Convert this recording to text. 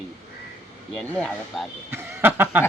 എന്നെ അകത്താക്കി.